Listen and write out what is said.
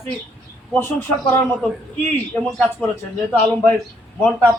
আপনি প্রশংসা করার মতো কি এমন কাজ করেছেন, যেহেতু আলম ভাইয়ের মনটা?